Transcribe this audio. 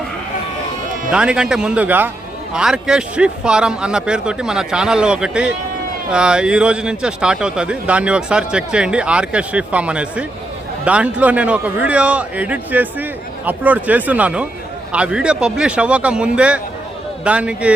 దానికంటే ముందుగా RK sheep form అన్న పేరుతోటి మన ఛానల్లో ఒకటి ఈ రోజు నుంచే స్టార్ట్ అవుతుంది. దాన్ని ఒకసారి చెక్ చేయండి, RK sheep form అనేసి. దాంట్లో నేను ఒక వీడియో ఎడిట్ చేసి అప్లోడ్ చేస్తున్నాను. ఆ వీడియో పబ్లిష్ అవ్వక ముందే దానికి.